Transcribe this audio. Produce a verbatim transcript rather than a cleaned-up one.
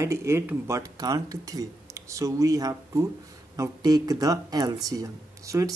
eight but can't three. So we have to now take the L C M. So it's